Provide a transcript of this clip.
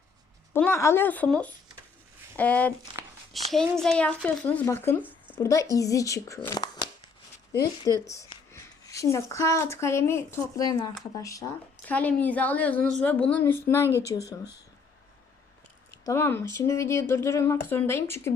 Bunu alıyorsunuz. Şeyinize yapıyorsunuz. Bakın burada izi çıkıyor. Düt düt. Şimdi kağıt kalemi toplayın arkadaşlar. Kaleminizi alıyorsunuz ve bunun üstünden geçiyorsunuz. Tamam mı? Şimdi videoyu durdurmak zorundayım çünkü.